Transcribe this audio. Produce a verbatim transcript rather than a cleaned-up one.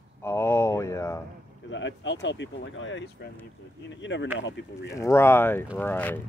Oh, yeah. Because I'll tell people, like, oh, yeah, he's friendly, but you know, you never know how people react. Right, right.